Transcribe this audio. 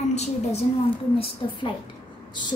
And she doesn't want to miss the flight. So